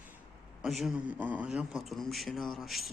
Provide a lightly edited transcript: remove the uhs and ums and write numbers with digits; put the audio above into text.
Ajan patronum bir şeyler araştırıyor.